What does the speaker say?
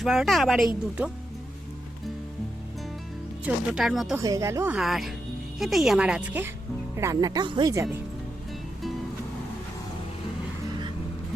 12টা, আবার এই দুটো 14টার মতো হয়ে গেল। আর এতেই আমার আজকে রান্নাটা হয়ে যাবে।